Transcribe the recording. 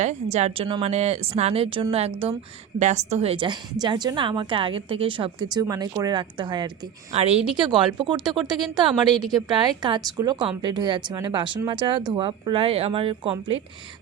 যার জন্য মানে স্নানের জন্য একদম ব্যস্ত হয়ে যায়, যার জন্য আমাকে আগের থেকেই সব কিছু মানে করে রাখতে হয় আর কি। আর এইদিকে গল্প করতে করতে কিন্তু আমার এইদিকে প্রায় কাজগুলো কমপ্লিট হয়ে যাচ্ছে, মানে বাসন মাজা ধোয়া প্রায় আমার কমপ্লিট।